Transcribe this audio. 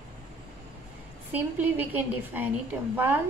Simply we can define it val.